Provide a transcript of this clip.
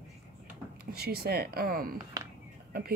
She sent a